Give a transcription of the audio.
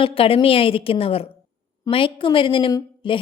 കടമയായിരിക്കുന്നവർ. മയക്കുമരുന്നിനും.